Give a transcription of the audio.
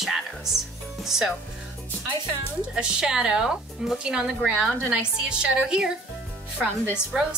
Shadows. So I found a shadow. I'm looking on the ground and I see a shadow here from this rose.